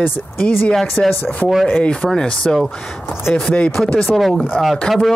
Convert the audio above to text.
Is easy access for a furnace. So if they put this little cover